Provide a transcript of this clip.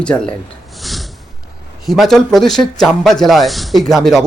Switzerland. Himachal প্রদেশের চাম্বা জেলায় এই গ্রামের।